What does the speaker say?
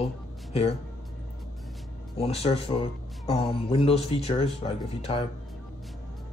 Here, I want to search for Windows features. Like if you type